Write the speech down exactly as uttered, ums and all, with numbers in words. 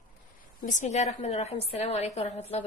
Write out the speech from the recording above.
بسم الله الرحمن الرحيم. السلام عليكم ورحمة الله.